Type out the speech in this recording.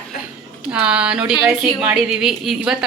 ನೋಡಿ ಗೈಸ್, ಈಗ ಮಾಡಿದೀವಿ. ಇವತ್ತು.